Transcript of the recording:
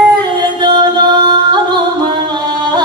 দোলন।